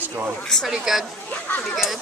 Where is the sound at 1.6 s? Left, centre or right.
Centre.